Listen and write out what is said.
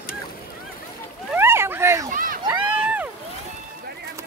Ay, ang bird! Ah!